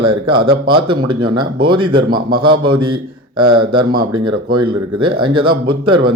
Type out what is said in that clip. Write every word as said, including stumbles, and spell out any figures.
இருக்குது. அதை பார்த்து முடிஞ்சோன்னே போதி தர்மா, மகாபோதி தர்மா அப்படிங்கிற கோயில் இருக்குது. அங்கே தான் புத்தர் வந்து.